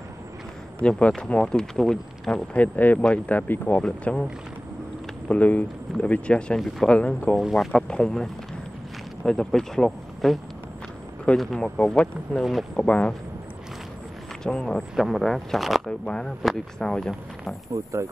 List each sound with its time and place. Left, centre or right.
0.8 s speech: centre
2.5 s speech: left
3.8 s speech: centre
5.3 s speech: left
7.3 s speech: centre
14.4 s speech: centre
14.8 s speech: centre
17.8 s speech: right